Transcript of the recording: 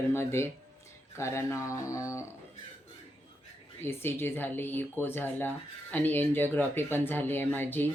मध्ये, कारण ECG झाली, इको झाला आणि एन्जिओग्राफी पण झाली आहे माझी.